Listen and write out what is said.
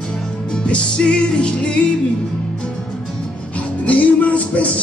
Bis sie dich lieben, hat niemals bis.